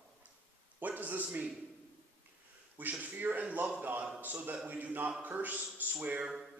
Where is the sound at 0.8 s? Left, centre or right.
Right.